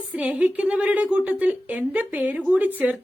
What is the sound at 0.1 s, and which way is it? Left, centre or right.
A woman's voice, right.